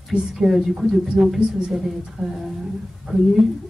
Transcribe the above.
Puisque du coup, de plus en plus, vous allez être connus.